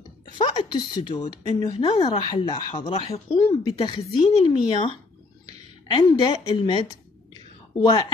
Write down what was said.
فائدة السدود انه هنا راح نلاحظ راح يقوم بتخزين المياه عند المد.